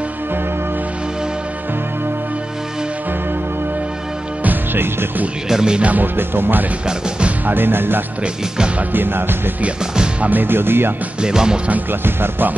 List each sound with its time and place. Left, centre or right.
4.4 s music: right
5.5 s speech: centre
5.8 s speech: right
6.1 s speech: right
6.9 s speech: right
7.4 s speech: right
8.2 s speech: right
8.9 s speech: right
11.1 s speech: centre
11.7 s speech: right